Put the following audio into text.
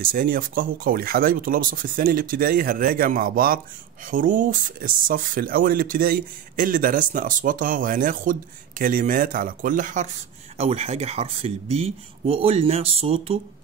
لساني يفقه قولي. حبايبي طلاب الصف الثاني الابتدائي، هنراجع مع بعض حروف الصف الأول الابتدائي اللي درسنا أصواتها، وهناخد كلمات على كل حرف. أول حاجة حرف ال B، وقلنا صوته.